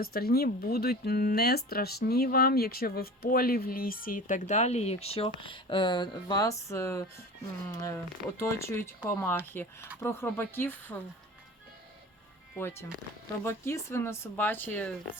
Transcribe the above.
Остальні будуть не страшні вам, якщо ви в полі, в лісі і так далі, якщо вас оточують комахи. Про хробаків потім. Хробаки свинособачі.